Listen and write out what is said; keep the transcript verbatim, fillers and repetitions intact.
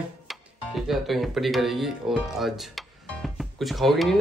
ठीक है, तो यहीं पर ही करेगी। और आज कुछ खाओगी नहीं ना?